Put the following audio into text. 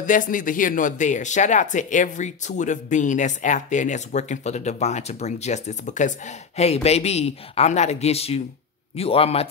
That's neither here nor there. Shout out to every intuitive being that's out there and that's working for the divine to bring justice. Because, hey, baby, I'm not against you. You are my